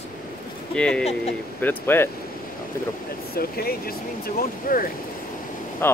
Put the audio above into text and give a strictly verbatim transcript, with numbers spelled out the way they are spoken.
Yay, but it's wet. I don't think it'll... It's okay, just means it won't burn.